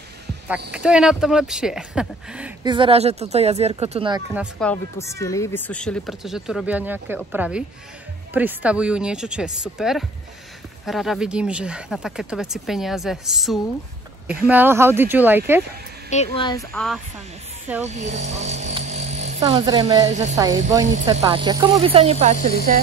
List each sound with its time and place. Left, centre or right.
0.5 s speech: centre
16.3 s speech: centre
17.8 s speech: centre